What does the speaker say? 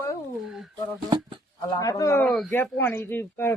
કરો છો? આ તો ગેપવાની.